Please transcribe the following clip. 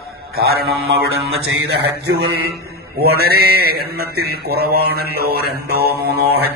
കാരണം അവിടുന്ന് ചെയ്ത ഹജ്ജുകൾ വളരെ എണ്ണത്തിൽ കുറവാണല്ലോ, രണ്ടോ മൂന്നോ ഹജ്ജ്.